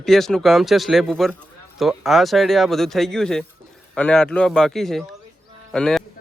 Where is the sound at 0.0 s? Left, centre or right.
Centre.